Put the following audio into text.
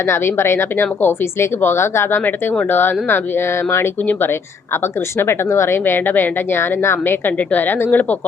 നവീൻ പറയുന്ന പിന്നെ നമുക്ക് ഓഫീസിലേക്ക് പോകാം, ഗാഥാ മേഡത്തെയും കൊണ്ടുപോകാമെന്ന് മാണിക്കുഞ്ഞും പറയും. അപ്പം കൃഷ്ണ പെട്ടെന്ന് പറയും, വേണ്ട വേണ്ട, ഞാനെന്നാൽ അമ്മയെ കണ്ടിട്ട് വരാം, നിങ്ങൾ പൊക്കോ.